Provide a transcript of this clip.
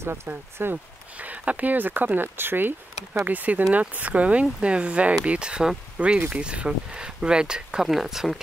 Love that. So up here is a cobnut tree. You probably see the nuts growing. They're very beautiful, really beautiful red cobnuts from